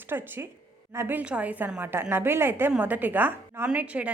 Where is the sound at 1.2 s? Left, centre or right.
Centre.